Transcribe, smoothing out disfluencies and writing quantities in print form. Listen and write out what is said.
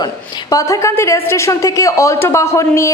Patharkandi rail station থেকে Alto বাহন নিয়ে।